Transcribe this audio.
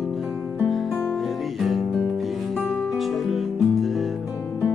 E riempi il cielo intero.